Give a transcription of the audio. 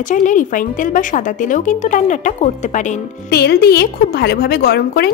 চাইলে রিফাইন তেল বা সাদা তেলেও কিন্তু রান্নাটা করতে পারেন। তেল দিয়ে খুব ভালোভাবে গরম করে।